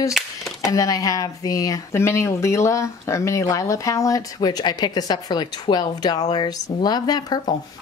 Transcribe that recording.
And then I have the Mini Lila or Mini Lila palette, which I picked this up for like $12. Love that purple.